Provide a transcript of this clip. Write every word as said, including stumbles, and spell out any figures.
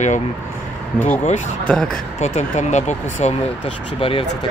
Długość. Tak. Potem tam na boku są też przy barierce.